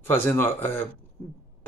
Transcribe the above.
Fazendo.